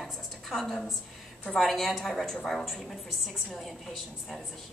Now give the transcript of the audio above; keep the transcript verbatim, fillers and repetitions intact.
Access to condoms, providing antiretroviral treatment for six million patients. That is a